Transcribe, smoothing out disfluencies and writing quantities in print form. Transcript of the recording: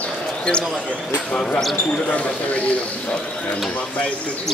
Man got the food and already, you know. Man buy the food.